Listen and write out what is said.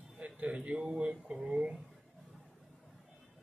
Add the UV glue.